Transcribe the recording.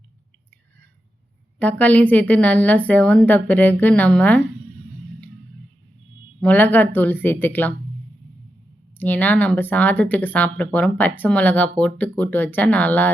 தக்காளியும் சேர்த்து நல்லா செவந்த பிறகு நம்ம மிளகாத்தூள் சேர்த்துக்கலாம். ஏன்னா நம்ம சாதத்துக்கு சாப்பிட போகிறோம். பச்சை மிளகா போட்டு கூட்டு வச்சா நல்லா.